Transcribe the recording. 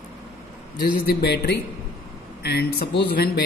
This is the battery, and suppose when